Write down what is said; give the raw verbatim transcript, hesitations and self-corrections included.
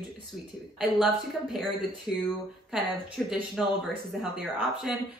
Sweet tooth. I love to compare the two kind of traditional versus the healthier option.